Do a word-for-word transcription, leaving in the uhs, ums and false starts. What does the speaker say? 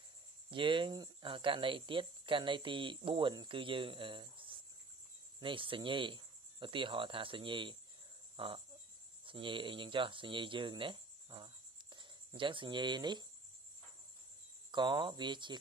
យើងករណីទៀតករណីទីបួនគឺយើងនេះសញ្ញេឧទាហរណ៍ថាសញ្ញេអសញ្ញេអីយ៉ាងចុះសញ្ញេយើងណាអញ្ចឹងសញ្ញេនេះក៏វាជា។